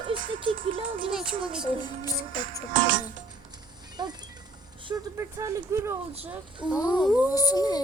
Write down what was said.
Üstteki gülü alıyorsun. Yine açmak istiyorum. Bisiklet çok güzel. Bak şurada bir tane gül olacak. Aa, burası ne?